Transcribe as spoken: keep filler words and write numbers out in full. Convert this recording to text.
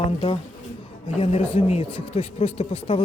А я не розумію, це хтось просто поставив.